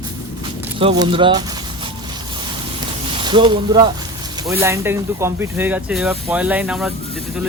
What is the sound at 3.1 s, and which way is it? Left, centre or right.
Speech, centre.